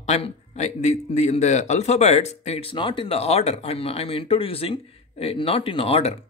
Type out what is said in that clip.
In the alphabets, it's not in the order. I'm introducing not in order.